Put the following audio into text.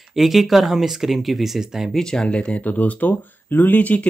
एक एक कर हम इस क्रीम की विशेषताएं भी जान लेते हैं। तो दोस्तों, लुलिजी।